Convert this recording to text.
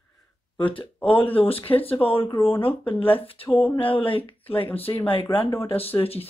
But all of those kids have all grown up and left home now. Like I'm seeing my granddaughter's 33.